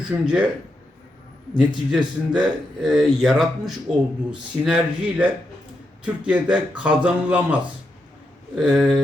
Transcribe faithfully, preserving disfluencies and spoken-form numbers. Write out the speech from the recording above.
Düşünce neticesinde e, yaratmış olduğu sinerjiyle Türkiye'de kazanılamaz. E,